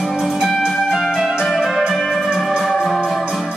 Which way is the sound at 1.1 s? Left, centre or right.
Centre.